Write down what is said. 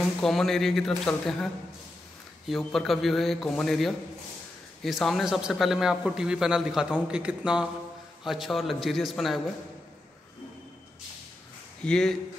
हम common area की तरफ चलते हैं। ये ऊपर का व्यू है, कॉमन एरिया। ये सामने सबसे पहले मैं आपको टीवी पैनल दिखाता हूँ कि कितना अच्छा और लग्जरियस बनाया हुआ है। ये।